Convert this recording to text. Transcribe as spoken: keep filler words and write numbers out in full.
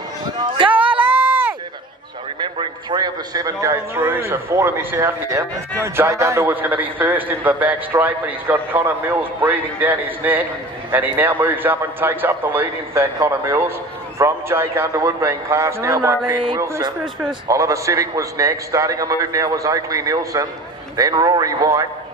Go, Ollie! Seven. So remembering three of the seven go through, so four to miss out here. Jake Underwood's going to be first into the back straight, but he's got Connor Mills breathing down his neck, and he now moves up and takes up the lead, in fact, Connor Mills, from Jake Underwood being passed now by Ben Wilson. Push, push, push. Oliver Civic was next. Starting a move now was Oakley Nielsen, then Rory White.